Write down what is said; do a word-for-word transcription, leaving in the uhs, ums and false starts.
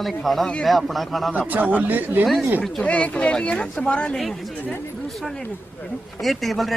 ने खाना, मैं अपना खाना, मैं अच्छा, वो ले लेनी है। एक ले लिया ना, दोबारा लेना, दूसरा लेना। ये टेबल।